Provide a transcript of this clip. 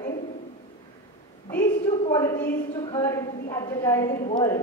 These two qualities took her into the advertising world.